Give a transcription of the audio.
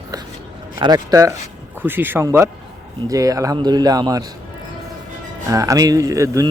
আর একটা খুশির সংবাদ যে আলহামদুলিল্লাহ আমি।